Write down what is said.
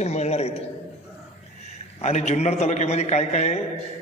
मिळणार आहेत आणि जुन्नर तालुक्यामध्ये काय काय.